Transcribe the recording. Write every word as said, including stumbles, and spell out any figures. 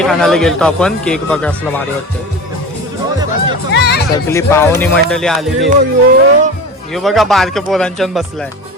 आणायला गेलतो आपण. केक बघा, असला भारी वाटतं. सगळी पाहुणी मंडळी आलेली आहे. हे बघा, बारक्या पोरांच्या बसलाय.